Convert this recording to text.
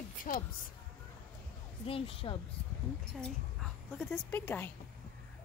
Chubbs. His name's Chubbs. Okay. Oh, look at this big guy.